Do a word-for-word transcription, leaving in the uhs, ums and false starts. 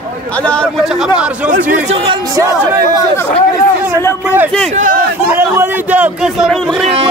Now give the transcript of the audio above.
على المنتخب الأرجنتيني. البرتغال مشات، ما يمكنش. على ميمتي، كنسلم على الوالدة وكنسلم على المغرب.